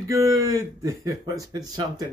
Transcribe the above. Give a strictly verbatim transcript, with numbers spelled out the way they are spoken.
Good. It wasn't something.